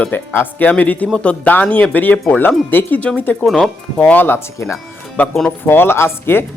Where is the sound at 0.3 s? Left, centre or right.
Left.